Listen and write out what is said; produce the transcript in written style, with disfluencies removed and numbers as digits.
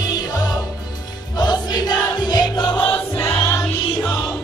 Pozvi tam někoho známýho.